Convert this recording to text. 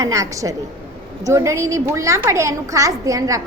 નાના અક્ષરે. જોડણીની ભૂલ ના પડે એનું ખાસ ધ્યાન રાખવું.